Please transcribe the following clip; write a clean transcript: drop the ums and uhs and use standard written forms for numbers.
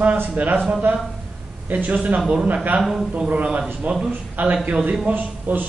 Συμπεράσματα, έτσι ώστε να μπορούν να κάνουν τον προγραμματισμό τους, αλλά και ο Δήμος ως